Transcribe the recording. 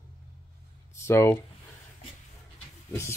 So this is